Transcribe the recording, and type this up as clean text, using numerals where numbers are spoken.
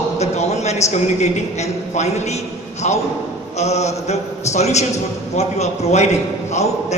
The common man is communicating, and finally how the solutions what you are providing, how that.